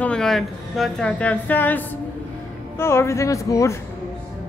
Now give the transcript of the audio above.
Oh my god, not downstairs. Oh, everything is good.